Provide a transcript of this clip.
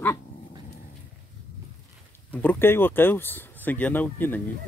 Brukai wa kaus, sangia na wiki na ñi.